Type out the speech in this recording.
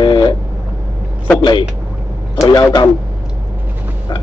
福利、退休金。